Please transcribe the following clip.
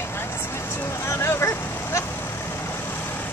I just went chewing on over.